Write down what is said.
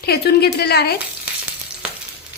ठेचून घेतलेले आहेत.